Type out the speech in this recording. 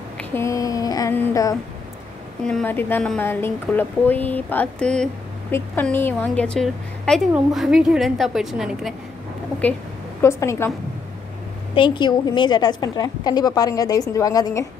Okay, and இந்த மாதிரி தான் நம்ம லிங்க் உள்ளே போய் பார்த்து கிளிக் பண்ணி வாங்கியாச்சு. I think ரொம்ப வீடியோ லென்த்தாக போயிடுச்சுன்னு நினைக்கிறேன். ஓகே, க்ளோஸ் பண்ணிக்கலாம். Thank you. Image attach பண்ணுறேன், கண்டிப்பாக பாருங்கள், தயவு செஞ்சு வாங்காதீங்க.